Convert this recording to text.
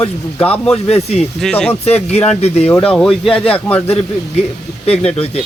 গাব মোষ বেশি তখন চেক গ্যারান্টি দিই, ওটা হয়েছে আজ 1 মাস ধরে প্রেগনেন্ট হয়েছে।